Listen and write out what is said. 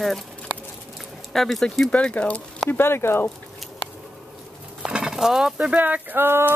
Abby's like, you better go. You better go. Oh, they're back. Oh.